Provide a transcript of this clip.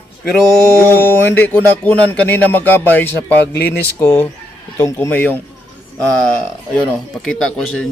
Pero hindi ko nakunan kanina magkabay sa paglinis ko itong kumay yung ayun oh, pakita ko sa inyo.